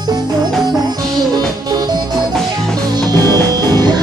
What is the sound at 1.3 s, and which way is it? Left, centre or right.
Music, right.